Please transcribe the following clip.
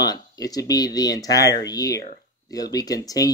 It should be the entire year because we continue.